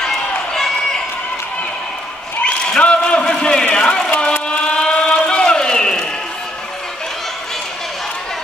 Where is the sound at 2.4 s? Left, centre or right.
Centre.